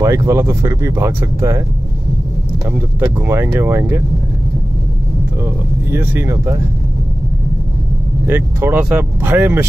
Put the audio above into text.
Bike वाला तो फिर भी भाग सकता है, हम जब तक घुमाएंगे वुमाएंगे तो ये सीन होता है। एक थोड़ा सा भय।